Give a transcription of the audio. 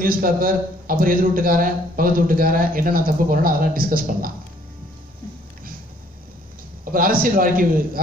News paper, அப்புறம் எதிர் வீட்டுக்காரன் பக்கத்து வீட்டுக்காரன் என்ன நான் தப்பு பண்ணணும் அதெல்லாம் டிஸ்கஸ் பண்ணலாம். அப்புறம் அரசியல் வாழ்க்கை.